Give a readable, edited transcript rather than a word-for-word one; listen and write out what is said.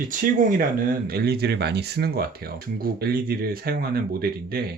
70이라는 LED를 많이 쓰는 것 같아요. 중국 LED를 사용하는 모델인데.